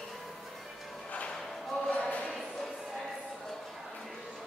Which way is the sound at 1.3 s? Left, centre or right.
Centre.